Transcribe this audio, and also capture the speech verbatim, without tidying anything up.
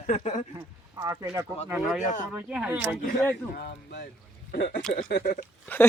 આ પેલા કોકના નળિયા ચોરો ક્યાં આવી પગી?